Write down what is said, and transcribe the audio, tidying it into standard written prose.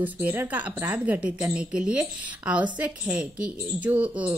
दुष्प्रेरण का अपराध घटित करने के लिए आवश्यक है कि जो